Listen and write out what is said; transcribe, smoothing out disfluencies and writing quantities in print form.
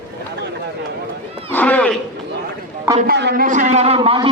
శ్రీ కుప్ప వెంకటేశ్వర గారు మాజీ.